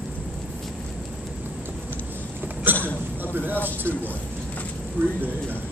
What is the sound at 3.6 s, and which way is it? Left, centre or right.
A man's voice, right.